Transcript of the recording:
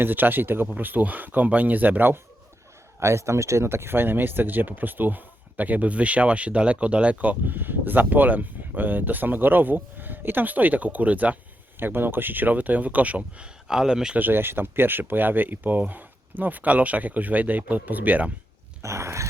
Międzyczasie i tego po prostu kombajn nie zebrał. A jest tam jeszcze jedno takie fajne miejsce, gdzie po prostu tak jakby wysiała się daleko, daleko za polem do samego rowu i tam stoi ta kukurydza. Jak będą kosić rowy, to ją wykoszą. Ale myślę, że ja się tam pierwszy pojawię i no, w kaloszach jakoś wejdę i pozbieram. Ach.